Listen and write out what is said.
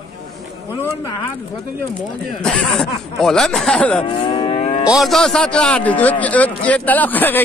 Olaverma, hadi sotilgan mol. Olaman. Arzon sotilardi. Ertalab.